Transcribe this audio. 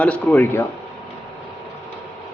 Screw അഴിക്കുക.